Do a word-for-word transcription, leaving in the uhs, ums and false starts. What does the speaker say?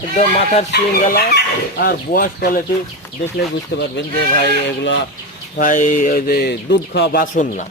একদম মাথার শিং গলা আর বয়স কোয়ালিটি দেখলে বুঝতে পারবেন যে ভাই এগুলা ভাই ওই যে দুধ খাওয়া বাসন না।